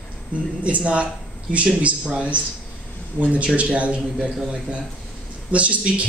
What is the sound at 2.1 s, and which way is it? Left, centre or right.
Speech, right.